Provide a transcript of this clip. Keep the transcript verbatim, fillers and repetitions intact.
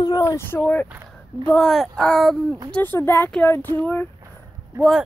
Really short, but um, just a backyard tour. What?